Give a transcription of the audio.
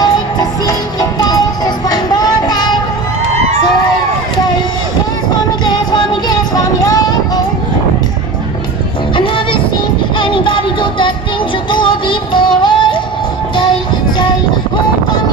To see you dance just one more time. Say, dance for me, dance for me, dance for me, oh, oh. I never seen anybody do the things you do before. They say, move for me.